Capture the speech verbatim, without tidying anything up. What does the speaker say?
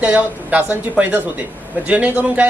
त्या डासांची पैदास होते. मग जेणेकरून काय.